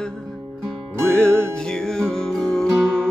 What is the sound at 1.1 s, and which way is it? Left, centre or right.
Music, centre.